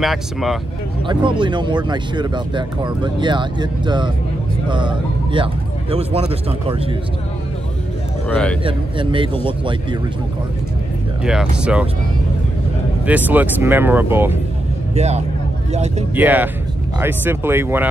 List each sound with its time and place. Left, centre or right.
0.0 s speech: centre
1.0 s speech: centre
8.3 s speech: centre
8.6 s speech: centre
11.2 s speech: centre
13.0 s speech: centre
15.0 s speech: centre
16.2 s speech: centre